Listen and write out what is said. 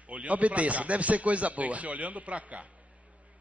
Obedeça, deve ser coisa boa. Tem que ser olhando para cá.